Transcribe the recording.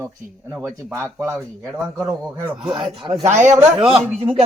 નોખી અને વચ્ચે ભાગ પડાવશી. હેડવાન કરો કોક હેડો. જાય આપણે. બીજું હું.